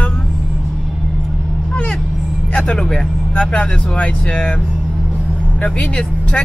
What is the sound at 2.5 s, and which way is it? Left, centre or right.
Speech, centre.